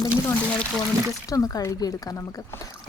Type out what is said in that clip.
എന്തെങ്കിലും ഉണ്ടെങ്കിൽ അത് പോകാൻ വേണ്ടി ജസ്റ്റ് ഒന്ന് കഴുകിയെടുക്കാം നമുക്ക്.